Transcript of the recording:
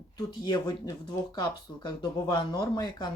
Тут є в двох капсулках добова норма, яка